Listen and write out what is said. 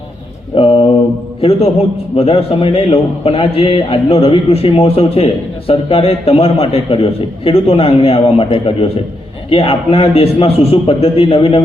ખેડૂતો, હું વધારે સમય નહીં લઉં, પણ આ જે આજનો રવિ કૃષિ મહોત્સવ છે, સરકારે તમારા માટે કર્યો છે, ખેડૂતોના આંગણે આવવા માટે કર્યો છે કે આપના દેશમાં શું શું પદ્ધતિ નવી નવી.